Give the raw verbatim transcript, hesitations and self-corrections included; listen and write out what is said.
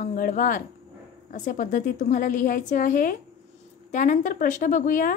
मंगळवार अशा पद्धतीत तुम्हाला लिहायचे आहे. त्यानंतर प्रश्न बघूया.